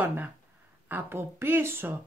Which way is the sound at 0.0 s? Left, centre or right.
Right.